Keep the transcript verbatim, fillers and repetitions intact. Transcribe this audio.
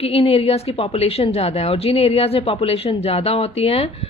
इन areas की population ज़्यादा है और जिन एरियाज़ में पॉपुलेशन ज़्यादा होती है।